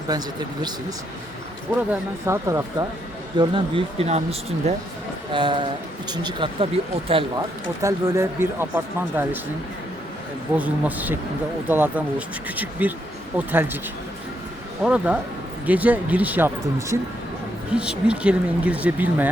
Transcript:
Benzetebilirsiniz. Burada hemen sağ tarafta görünen büyük binanın üstünde üçüncü katta bir otel var. Otel böyle bir apartman dairesinin bozulması şeklinde odalardan oluşmuş küçük bir otelcik. Orada gece giriş yaptığım için hiçbir kelime İngilizce bilmeyen